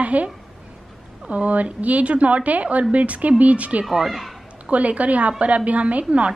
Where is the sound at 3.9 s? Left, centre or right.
Centre.